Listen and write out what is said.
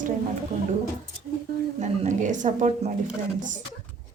ಮಾಡಿಕೊಂಡು ನನಗೆ ಸಪೋರ್ಟ್ ಮಾಡಿ ಫ್ರೆಂಡ್ಸ್.